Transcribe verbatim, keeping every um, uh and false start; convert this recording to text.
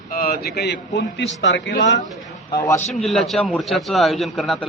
अ, जे काही एकोणतीस तारखेला अ, वाशिम जिल्ह्याच्या मोर्चाचं आयोजन करण्यात आलं.